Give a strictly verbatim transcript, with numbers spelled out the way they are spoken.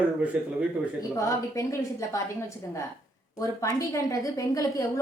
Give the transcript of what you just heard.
விஷயத்துல, வீட்டு விஷயத்துல. இப்போ அப்படி பெண்கள் விஷயத்துல பாத்தீங்கன்னு வச்சுக்கோங்க, ஒரு பண்டிகைன்றது பெண்களுக்கு எவ்வளவு.